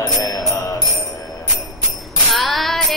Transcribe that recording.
Hare Hare. Hare.